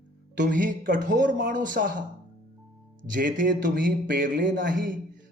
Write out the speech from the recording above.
तुम्ही कठोर माणूस आहात. जेथे तुम्ही पेरले नाही.